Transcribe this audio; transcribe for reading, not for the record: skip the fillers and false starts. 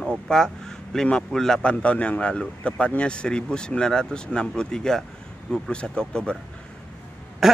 Opa 58 tahun yang lalu, tepatnya 1963, 21 Oktober.